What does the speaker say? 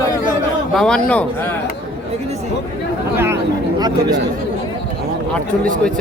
52। 48 কইছে।